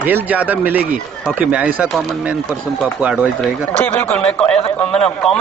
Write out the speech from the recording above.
Health ज़्यादा मिलेगी hockey में, ऐसा common man person को आपको एडवाइस रहेगा? जी बिल्कुल, मैं कॉमन।